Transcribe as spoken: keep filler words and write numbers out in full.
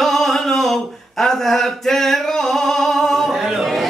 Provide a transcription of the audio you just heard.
أذهب ترى.